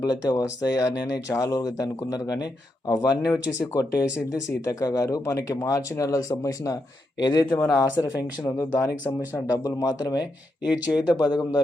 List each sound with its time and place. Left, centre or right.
0.0 s speech: left
3.3 s speech: left
3.8 s speech: left
7.2 s speech: left
7.7 s speech: left
8.5 s speech: left
9.1 s speech: left
9.6 s speech: left
10.7 s speech: left